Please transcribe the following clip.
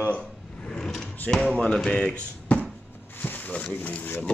Same amount of bags. Look, we can even get.